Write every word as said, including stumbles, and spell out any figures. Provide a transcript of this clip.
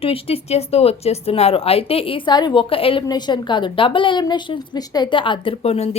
Twist ఇచ్చేస్తూ వచ్చేస్తున్నారు. అయితే ఈసారి ఒక ఎలిమినేషన్ కాదు, double elimination twist అయితే అదిరిపోనుంది.